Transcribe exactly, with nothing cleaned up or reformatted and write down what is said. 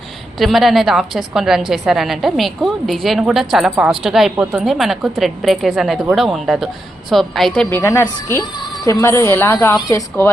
Trimmer అనేది of చేసుకొని run చేశారనంటే మీకు డిజైన్ కూడా చాలా ఫాస్ట్గా అయిపోతుంది, మనకు థ్రెడ్ బ్రేకేజ్ అనేది కూడా ఉండదు. సో అయితే బిగనర్స్కి ట్రిమ్మర్ ఎలాగ ఆఫ్ చేసుకోవాలి.